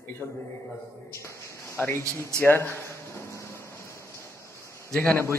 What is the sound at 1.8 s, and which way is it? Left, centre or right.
Speech, left.